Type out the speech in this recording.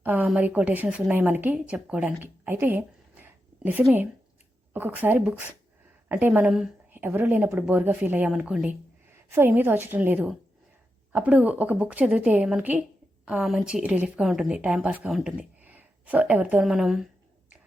మరి కొటేషన్స్ ఉన్నాయి మనకి చెప్పుకోవడానికి. అయితే నిజమే, ఒక్కొక్కసారి బుక్స్ అంటే మనం ఎవరూ లేనప్పుడు బోర్గా ఫీల్ అయ్యామనుకోండి, సో ఏమీ తోచడం లేదు, అప్పుడు ఒక బుక్ చదివితే మనకి మంచి రిలీఫ్గా ఉంటుంది, టైంపాస్గా ఉంటుంది. సో ఎవరితో మనం